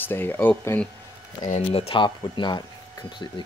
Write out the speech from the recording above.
Stay open and the top would not completely